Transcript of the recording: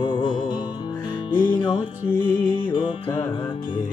命をかけ。